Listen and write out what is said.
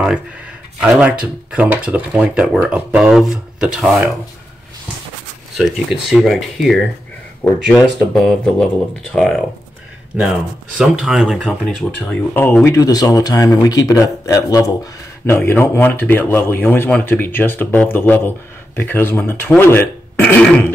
I like to come up to the point that we're above the tile. So if you can see right here, we're just above the level of the tile. Now, some tiling companies will tell you, oh, we do this all the time and we keep it at level. No, you don't want it to be at level. You always want it to be just above the level, because when the toilet